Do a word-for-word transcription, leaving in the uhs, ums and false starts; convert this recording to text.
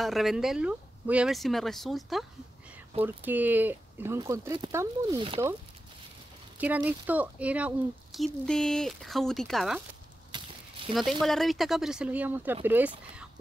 Revenderlo. Voy a ver si me resulta, porque lo encontré tan bonito. Que eran esto, era un kit de Jabuticaba, que no tengo la revista acá, pero se los iba a mostrar. Pero es